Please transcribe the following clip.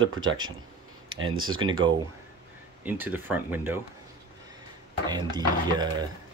Protection. And this is going to go into the front window, and the